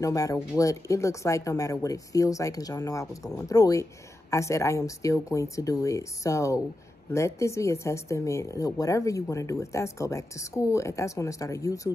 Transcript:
No matter what it looks like, no matter what it feels like, because y'all know I was going through it. I said I am still going to do it. So let this be a testament that whatever you want to do, if that's go back to school, if that's want to start a YouTube